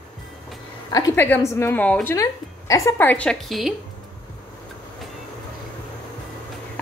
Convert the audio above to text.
Aqui pegamos o meu molde, né? Essa parte aqui.